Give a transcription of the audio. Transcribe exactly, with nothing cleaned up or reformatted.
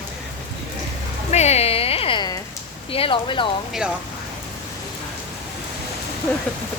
แหม ที่ให้ร้องไม่ร้อง ไม่หรอ